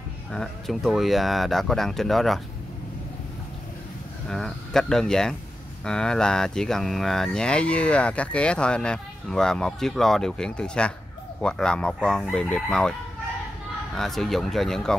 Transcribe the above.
Chúng tôi đã có đăng trên đó rồi. Cách đơn giản là chỉ cần nháy với các ghé thôi anh em, và một chiếc lo điều khiển từ xa hoặc là một con bìm bịp mồi, sử dụng cho những con.